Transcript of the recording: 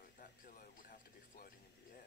That pillow would have to be floating in the air.